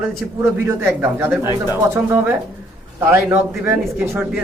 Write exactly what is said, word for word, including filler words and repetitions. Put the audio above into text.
দিচ্ছি পুরো ভিডিওতে একদম, যাদের কবুতর একদম। পছন্দ হবে তারাই নক দিবেন, স্ক্রিনশট দিয়ে।